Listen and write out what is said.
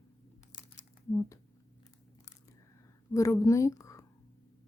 От. Виробник.